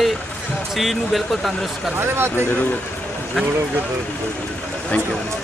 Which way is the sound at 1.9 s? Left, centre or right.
Right.